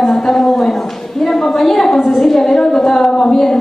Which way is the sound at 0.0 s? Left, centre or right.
Centre.